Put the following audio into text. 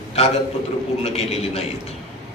कागदपत्र पूर्ण केलेली नाहीत.